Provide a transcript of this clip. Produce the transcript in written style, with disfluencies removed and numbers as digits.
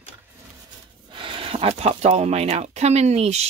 I popped all of mine out. Come in these